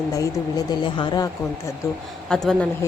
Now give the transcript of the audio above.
ಒಂದು 5 ವೀಳ್ಯದೆಲೆ ಹಾರ ಹಾಕುವಂಥದ್ದು, ಅಥವಾ ನಾನು.